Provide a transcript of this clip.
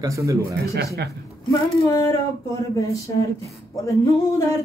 Canción de Luna. Dice así. Me muero por besarte, por desnudarte.